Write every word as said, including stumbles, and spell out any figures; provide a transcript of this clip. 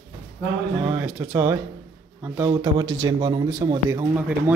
यस्तो छ है। अन्त उतापट्टि जेन बनाउँदैछ, म देखाउँला फेरि म।